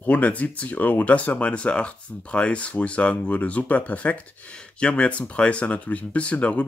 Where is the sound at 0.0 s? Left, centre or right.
Centre.